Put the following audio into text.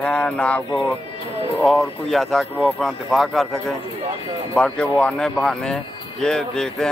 हैं, ना को और कोई ऐसा कि वो अपना दिफा कर सकें, बल्कि वो आने बहाने ये देखते हैं।